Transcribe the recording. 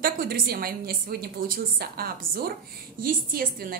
Такой, друзья мои, у меня сегодня получился обзор. Естественно,